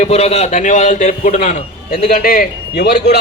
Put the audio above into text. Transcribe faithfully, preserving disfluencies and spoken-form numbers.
పూర్వక ధన్యవాదాలు తెలుపుకుంటున్నాను. ఎందుకంటే ఎవరు కూడా.